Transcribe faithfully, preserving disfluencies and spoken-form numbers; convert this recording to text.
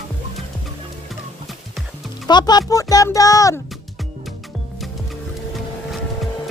Papa, put them down.